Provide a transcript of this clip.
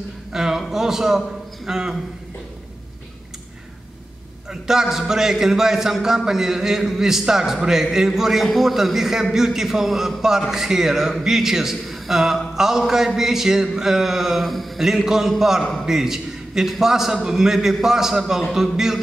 Also, tax break, invite some company with tax break. Very important, we have beautiful parks here, beaches, Alki Beach, Lincoln Park Beach. It possible, may be possible to build.